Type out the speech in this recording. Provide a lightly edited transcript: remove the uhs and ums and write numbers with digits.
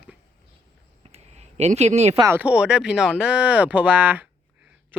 เห็นคลิปนี้ฝ้าวโทษเด้อพี่น้องเด้อเพราะว่า